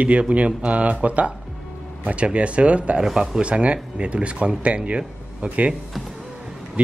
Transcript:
Dia punya kotak macam biasa, tak ada apa-apa sangat. Dia tulis content je. Okey.